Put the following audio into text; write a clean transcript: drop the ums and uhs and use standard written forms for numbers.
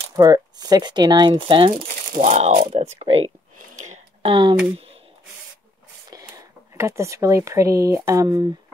For 69 cents. Wow, that's great. I got this really pretty